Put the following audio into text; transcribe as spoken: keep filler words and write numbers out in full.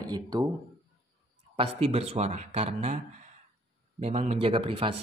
Itu pasti bersuara karena memang menjaga privasi.